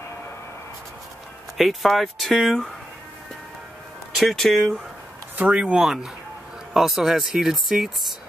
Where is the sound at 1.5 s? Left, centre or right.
Centre.